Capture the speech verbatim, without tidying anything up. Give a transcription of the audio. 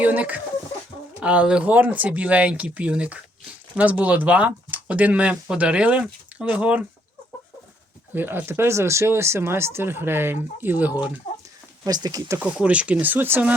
Півник. А легорн — це біленький півник. У нас було два. Один ми подарили легорн. А тепер залишилося майстер Грейм і легорн. Ось такі тако курочки несуться у нас.